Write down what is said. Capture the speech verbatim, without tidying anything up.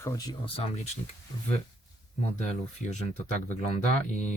Chodzi o sam licznik w modelu Fusion, to tak wygląda i